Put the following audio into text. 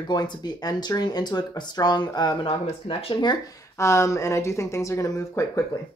You're going to be entering into a strong monogamous connection here. And I do think things are going to move quite quickly.